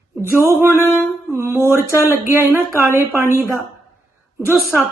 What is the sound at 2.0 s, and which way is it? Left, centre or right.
Speech, right.